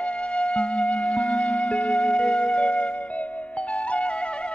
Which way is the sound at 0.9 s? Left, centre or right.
Centre.